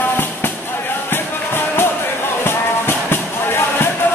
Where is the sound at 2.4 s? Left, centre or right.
Left.